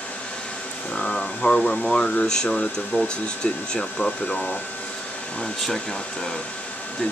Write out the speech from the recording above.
Hardware monitor is showing that the voltage didn't jump up at all. I'm going to check out the